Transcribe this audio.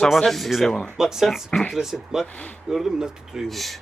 Savaş gibi geliyor bana. Bak sert sık titresin. Bak gördün mü nasıl titriyor yumruk.